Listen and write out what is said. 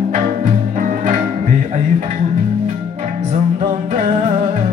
Beayb qul zindonda.